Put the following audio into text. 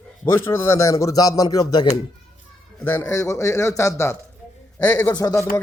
বৈশিষ্ট্যটা দেখেন, গরু জাত মান কিরকম দেখেন। দেখেন এই চার দাঁত, এই গরু ছয় দাঁত তোমাকে।